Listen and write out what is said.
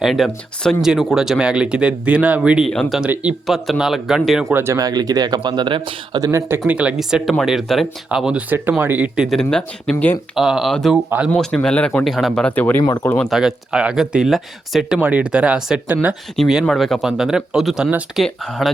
And ಸಂಜೆನೂ ಕೂಡ ಜಮೆ ಆಗಲಿಕ್ಕಿದೆ. ದಿನವಿಡೀ ಅಂತಂದರೆ 24 ಗಂಟೆನೂ ಕೂಡ ಜಮೆ ಆಗಲಿಕ್ಕಿದೆ. ಯಾಕಪ್ಪ ಅಂತಂದರೆ ಅದನ್ನು ಟೆಕ್ನಿಕಲಾಗಿ ಸೆಟ್ ಮಾಡಿರ್ತಾರೆ. ಆ ಒಂದು ಸೆಟ್ ಮಾಡಿ ಇಟ್ಟಿದ್ದರಿಂದ ನಿಮಗೆ ಅದು ಆಲ್ಮೋಸ್ಟ್ ನಿಮ್ಮೆಲ್ಲರ ಅಕೌಂಟಿಗೆ ಹಣ ಬರುತ್ತೆ. ವರಿ ಮಾಡ್ಕೊಳ್ಳುವಂಥ ಅಗತ್ಯ ಇಲ್ಲ. ಸೆಟ್ ಮಾಡಿ ಇಡ್ತಾರೆ. ಆ ಸೆಟ್ಟನ್ನು ನೀವು ಏನು ಮಾಡಬೇಕಪ್ಪ ಅಂತಂದರೆ ಅದು ತನ್ನಷ್ಟಕ್ಕೆ ಹಣ.